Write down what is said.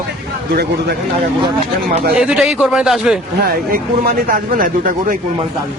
দুটা গরু দেখেন, আগা গরু দেখেন, মাথা। এই দুইটা কি কোরবানিতে আসবে? হ্যাঁ, এই কুরবানিতে আসবে না, দুটা গরু এই কুরবানিতে আসবে।